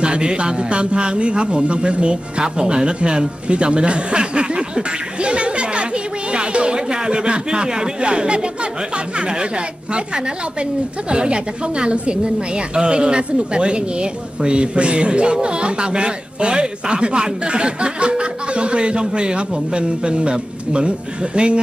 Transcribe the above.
อันนี้ ติดตามทางนี้ครับผมทาง Facebook ครับผม ไหนนะแคนพี่จำไม่ได้ GMM TV กะส่งให้แคนเลยเป็นพี่ไงพี่ใหญ่ แต่เดี๋ยวก่อนขอถาม ไหนนะแคน ในฐานะเราเป็นถ้าเกิดเราอยากจะเข้างานเราเสียเงินไหมอ่ะ เออ ไปดูงานสนุกแบบนี้อย่างนี้ ฟรีฟรี จริงเหรอ ตาม แม่โอ้ย3,000 ชมฟรีชมฟรีครับผมเป็นแบบเหมือนง่ายๆ